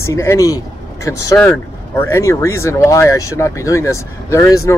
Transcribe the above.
Seen any concern or any reason why I should not be doing this. There is no